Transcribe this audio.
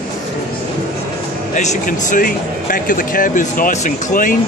As you can see, back of the cab is nice and clean.